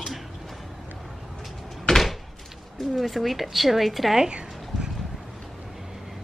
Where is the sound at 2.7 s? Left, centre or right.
Centre.